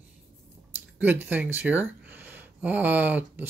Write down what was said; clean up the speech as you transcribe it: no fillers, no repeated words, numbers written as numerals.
Good things here. The